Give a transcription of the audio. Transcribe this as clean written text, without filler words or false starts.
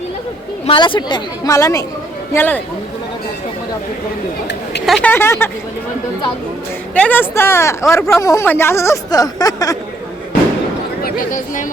मला सुट्ट्या, मला नाही, याला. तेच असतं, work from home म्हणजे असंच असतं. पटतच नाही.